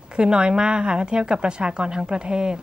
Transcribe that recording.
คือน้อยมากค่ะถ้าเทียบกับประชากรทั้งประเทศ